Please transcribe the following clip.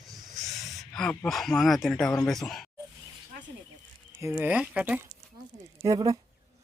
அப்பா மாங்காய் தின்னுட்டு அப்புறம் பேசுவோம். இது காட்டு, இதை கூட.